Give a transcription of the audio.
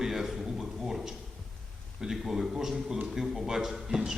Сугубо творча. Тоді, коли кожен колектив побачить інший.